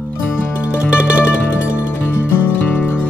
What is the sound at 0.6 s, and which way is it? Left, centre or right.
Music, right.